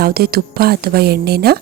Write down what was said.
ಯಾವುದೇ ತುಪ್ಪ ಅಥವಾ ಎಣ್ಣೆನ.